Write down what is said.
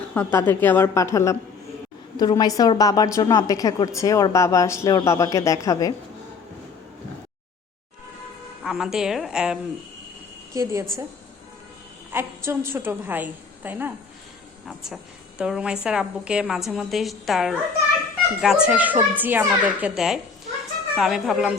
তাদেরকে আবার পাঠালাম। তো রুমাইসা ওর বাবার জন্য অপেক্ষা করছে, ওর বাবা আসলে ওর বাবাকে দেখাবে। আমাদের কে দিয়েছে? একজন ছোট ভাই, তাই না? আচ্ছা, তো রুমাইসার আব্বুকে মাঝে মধ্যেই তার গাছের সবজি আমাদেরকে দেয়। তো আমি ভাবলাম।